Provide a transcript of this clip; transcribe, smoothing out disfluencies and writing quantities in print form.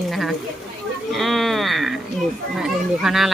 นะคะ เด็กเขาน่า